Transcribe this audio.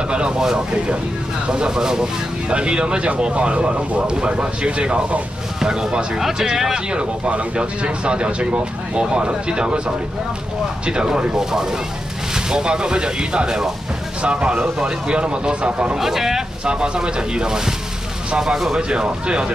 白肉锅咯，起起来，酸菜白肉锅，来鱼卵欲食500落啊，拢无啊，500块，伤济共我讲，来500伤济，这一条钱就500，两条1000，三条1500，500落，这条阁送你，这条阁予你500落，500阁欲食鱼蛋的无？300落，大你不要那么多，300拢无，300啥物食鱼卵啊？300阁有欲食无？最后一个。